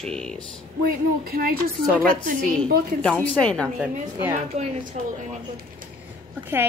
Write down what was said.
Wait, no, can I just look at the name book and see Don't say nothing. what the name is? Yeah. I'm not going to tell anybody. Okay.